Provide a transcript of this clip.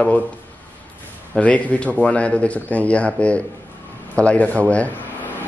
बहुत रेख भी ठोकवाना है। तो देख सकते हैं यहाँ पे पलाई रखा हुआ है।